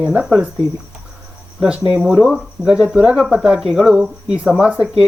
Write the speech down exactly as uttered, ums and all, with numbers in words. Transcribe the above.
ಬಳಸ್ತೀವಿ. ಪ್ರಶ್ನೆ ಮೂರು, ಗಜ ತುರಗ ಪತಾಕೆಗಳು ಈ ಸಮಾಸಕ್ಕೆ.